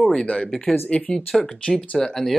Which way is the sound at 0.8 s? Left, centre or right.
Left.